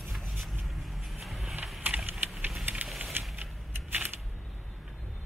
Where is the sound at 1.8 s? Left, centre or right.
Right.